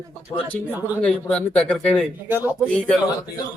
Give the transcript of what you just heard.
ఇప్పుడు వచ్చింది. ఇప్పుడు అన్ని దగ్గరకైనాయి. ఈగలు.